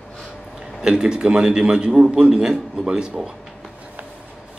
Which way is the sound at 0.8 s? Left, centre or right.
Centre.